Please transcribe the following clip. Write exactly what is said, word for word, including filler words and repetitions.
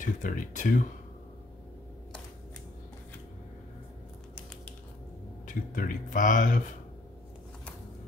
two thirty-two, two thirty-five.